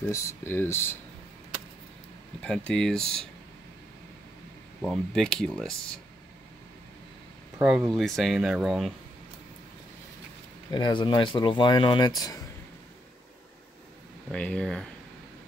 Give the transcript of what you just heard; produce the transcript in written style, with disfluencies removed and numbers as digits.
This is Nepenthes lombiculus. Probably saying that wrong. It has a nice little vine on it. Right here.